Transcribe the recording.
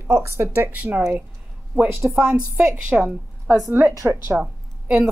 Oxford Dictionary, which defines fiction as literature in the